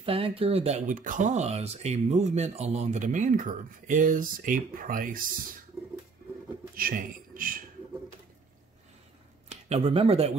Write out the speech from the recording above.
Factor that would cause a movement along the demand curve is a price change. Now remember that